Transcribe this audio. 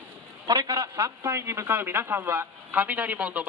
これから参拝に向かう皆さんは雷門の。